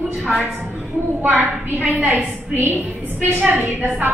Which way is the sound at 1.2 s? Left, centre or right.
Right.